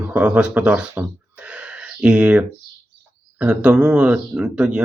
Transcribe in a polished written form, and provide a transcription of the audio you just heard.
Господарством. І тому тоді.